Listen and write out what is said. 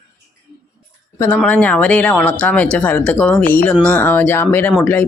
ഇപ്പം നമ്മൾ ഞവരയില ഉണക്കാൻ വെച്ച സ്ഥലത്തൊക്കെ വെയിലൊന്ന് ജാമ്പയുടെ മുട്ടിലായി.